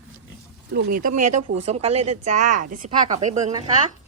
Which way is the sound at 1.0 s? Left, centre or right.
Right.